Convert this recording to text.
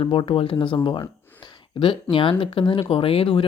Boat പോലെ തന്നെ സംഭവമാണ്. ഇത് ഞാൻ നിൽക്കുന്നതിന് കുറേ ദൂരം.